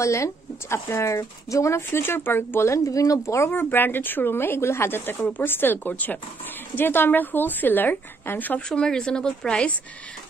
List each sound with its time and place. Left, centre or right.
0.0 s speech: left
1.8 s a woman's voice: left
2.7 s speech: left
3.4 s a woman's voice: left
8.6 s speech: centre